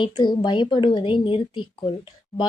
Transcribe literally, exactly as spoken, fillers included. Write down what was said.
நினைத்து பயப்படுவதை நிறுத்திக் கொள்.